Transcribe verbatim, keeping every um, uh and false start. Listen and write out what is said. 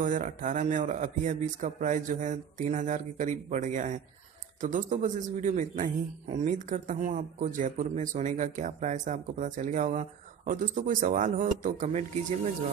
हज़ार अठारह में, और अभी अभी इसका प्राइस जो है तीन हज़ार के करीब बढ़ गया है। तो दोस्तों बस इस वीडियो में इतना ही। उम्मीद करता हूँ आपको जयपुर में सोने का क्या प्राइस है आपको पता चल गया होगा। और दोस्तों कोई सवाल हो तो कमेंट कीजिए, मैं जवाब।